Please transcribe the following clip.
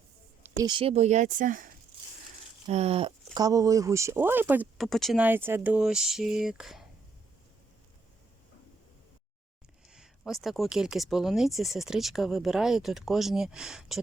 І ще бояться кавової гущі. Ой, починається дощик. Ось таку кількість полуниці сестричка вибирає тут кожні.